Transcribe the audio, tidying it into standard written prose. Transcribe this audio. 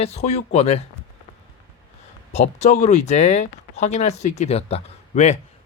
소유권을 법적으로 이제 확인할 수 있게 되었다. 왜?